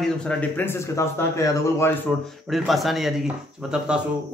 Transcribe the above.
سره differences که تاسو ته یادول غواړئ سټوډنټ، ډېر په اسانه یادېږي چې مطلب تاسو.